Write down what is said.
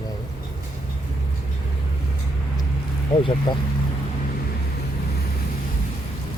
आहे. पाहू शकता.